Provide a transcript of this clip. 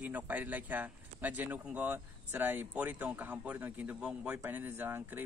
Nok pairi laikha, je nukhungo chwrai pori tongo, kaham pori tongo, kintu bong boi painani rang kwrwi.